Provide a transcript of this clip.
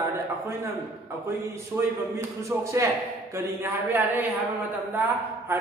ꯑꯩꯈꯣꯏꯅ ꯑꯩꯈꯣꯏꯒꯤ ꯁꯣꯛꯏꯕ ꯃꯤꯠ ꯈꯨꯁꯣꯛꯁꯦ ꯀꯔꯤꯅꯦ ꯍꯥꯏꯕ ꯌꯥꯔꯦ ꯍꯥꯏꯕ ꯃꯇꯝꯗ?